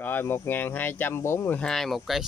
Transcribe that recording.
Rồi 1242 một cây.